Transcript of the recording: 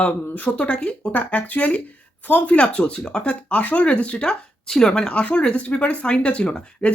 সত্যটা কি, ওটা actually form fill up চলছিল, অর্থাৎ আসল রেজিস্ট্রিটা ছিল, মানে আসল রেজিস্ট্রি পেপারের সাইনটা ছিল না।